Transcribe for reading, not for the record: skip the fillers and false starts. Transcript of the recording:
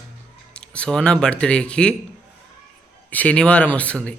సోనా బర్త్డేకి శనివారం వస్తుంది.